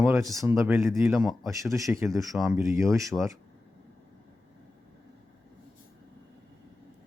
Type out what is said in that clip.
Kamera açısında belli değil ama aşırı şekilde şu an bir yağış var.